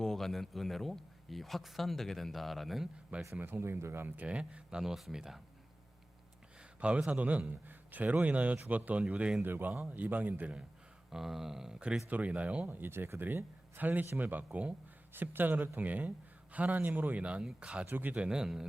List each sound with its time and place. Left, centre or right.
0.0 s speech: centre
3.4 s speech: right
4.3 s speech: centre
4.8 s speech: centre
6.7 s a man's voice: right
9.4 s speech: right
11.1 s speech: centre
12.0 s speech: right
12.6 s speech: right
15.1 s speech: right; by 17.8 s centre
17.8 s speech: right; by 18.7 s centre